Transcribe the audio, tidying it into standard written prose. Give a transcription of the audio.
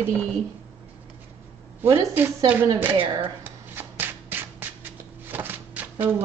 What is this Seven of Air? The